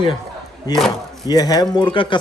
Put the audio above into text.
ये है मोर का।